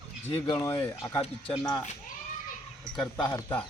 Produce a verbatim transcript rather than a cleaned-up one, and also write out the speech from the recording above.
જે ગણો એ આખા પિક્ચરના કરતા હરતા.